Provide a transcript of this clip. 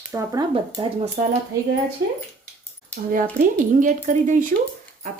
તો આપણા બધા જ મસાલા થઈ ગયા છે. હવે આપણે હિંગ એડ કરી દઈશું.